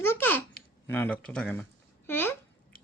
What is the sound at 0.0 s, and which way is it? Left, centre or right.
Babbling, centre.